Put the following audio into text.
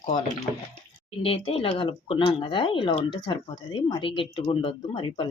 పిండి అయితే ఇలా కలుపుకున్నాం కదా, ఇలా ఉంటే సరిపోతుంది. మరీ గట్టిగా ఉండొద్దు, మరీ.